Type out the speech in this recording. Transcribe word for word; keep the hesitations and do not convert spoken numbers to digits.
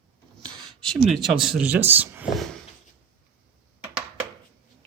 Şimdi çalıştıracağız.